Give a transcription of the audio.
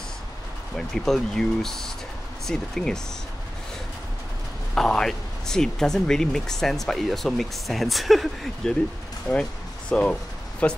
When people used, see, the thing is, see, it doesn't really make sense, but it also makes sense. Get it? Alright. So first